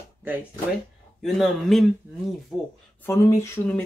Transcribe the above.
Guys, wè, yo nan menm nivo. Fò nou make sure nou.